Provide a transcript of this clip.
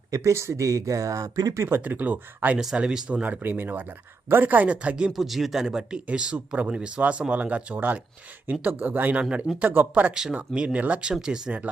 ఫిలిప్పీ పత్రికలో ఆయన సెలవిస్తున్నాడు. ప్రియమైన వాళ్ళారా, గనుక ఆయన తగ్గింపు జీవితాన్ని బట్టి యేసు ప్రభుని విశ్వాసం మూలంగా చూడాలి. ఆయన అంటున్నాడు, ఇంత గొప్ప రక్షణ మీరు నిర్లక్ష్యం చేసినట్ల.